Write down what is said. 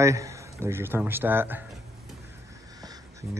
There's your thermostat. So you can